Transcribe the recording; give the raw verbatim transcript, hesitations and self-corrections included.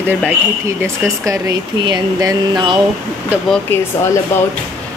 देर बैठी थी, डिस्कस कर रही थी, and then now the work is all about.